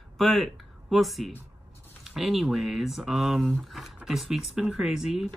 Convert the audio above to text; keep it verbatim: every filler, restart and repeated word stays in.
But we'll see. Anyways, um, this week's been crazy.